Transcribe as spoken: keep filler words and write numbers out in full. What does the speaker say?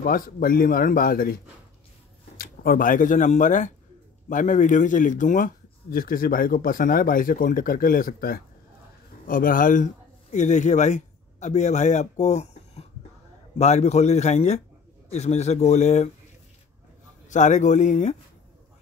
पास बल्लीमारान बारादरी। और भाई का जो नंबर है भाई मैं वीडियो के नीचे लिख दूंगा, जिस किसी भाई को पसंद आए भाई से कांटेक्ट करके ले सकता है। और बहरहाल ये देखिए भाई, अभी ये भाई आपको बाहर भी खोल के दिखाएंगे। इसमें जैसे गोले, सारे गोले ही हैं।